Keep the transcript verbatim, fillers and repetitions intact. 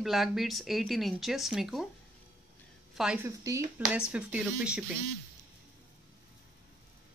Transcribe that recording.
Black beads eighteen inches మీకు five fifty plus fifty rupees shipping.